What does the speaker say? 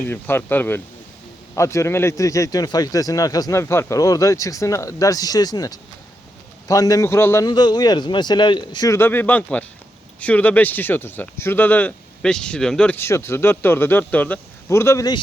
Parklar böyle. Atıyorum Elektrik Elektronik Fakültesinin arkasında bir park var. Orada çıksın ders işlesinler. Pandemi kurallarını da uyarız. Mesela şurada bir bank var. Şurada 5 kişi otursa. Şurada da 5 kişi diyorum. 4 kişi otursa. 4 de orada, 4 de orada. Burada bile.